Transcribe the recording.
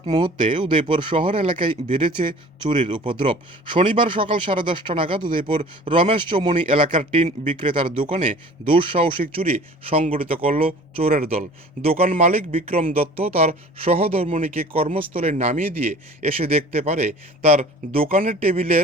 মুহূর্তে উদয়পুর শহর এলাকায় বেড়েছে চুরির উপদ্রব। শনিবার সকাল 10:30 নাগাদ উদয়পুর রমেশ চৌমুহনী এলাকার টিন বিক্রেতার দোকানে দুঃসাহসিক চুরি সংগঠিত করল চোরের দল। দোকান মালিক বিক্রম দত্ত তার সহধর্মিণীকে কর্মস্থলে নামিয়ে দিয়ে এসে দেখতে পারে তার দোকানের টেবিলের।